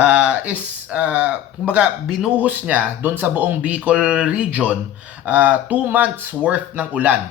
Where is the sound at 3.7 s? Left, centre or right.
Right.